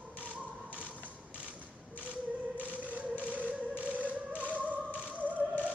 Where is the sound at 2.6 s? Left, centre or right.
Right.